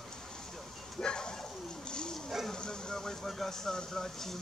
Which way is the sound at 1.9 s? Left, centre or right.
Left.